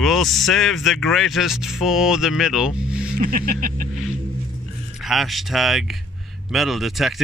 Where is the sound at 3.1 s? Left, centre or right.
Right.